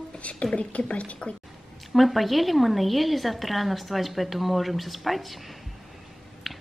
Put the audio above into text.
Мы поели, мы наели, завтра рано вставать, поэтому можем спать.